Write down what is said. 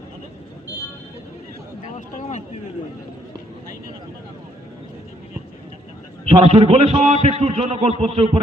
সরাসরি গোলে শট, একটুর জন্য গোল পোস্টের উপরে।